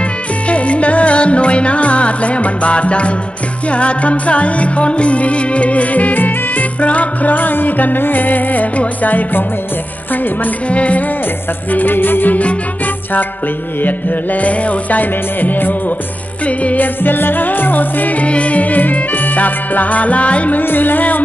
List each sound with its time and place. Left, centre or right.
0.5 s music: left
10.7 s music: left
11.7 s music: left
13.8 s music: left
16.4 s music: left
16.8 s music: left
20.6 s music: left